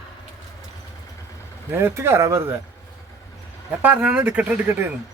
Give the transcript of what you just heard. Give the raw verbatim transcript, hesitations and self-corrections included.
നേരത്തെ കയറാ വെറുതെ. ഞാൻ പറഞ്ഞാണ് എടുക്കട്ടെ എടുക്കട്ടെ എന്ന്.